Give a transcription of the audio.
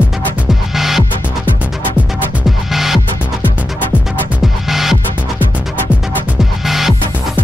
(no speech)